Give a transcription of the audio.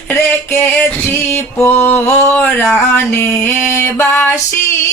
রেখেছি পরাণে বাসি।